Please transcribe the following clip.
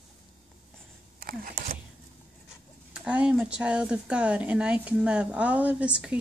Okay. I am a child of God, and I can love all of His creatures.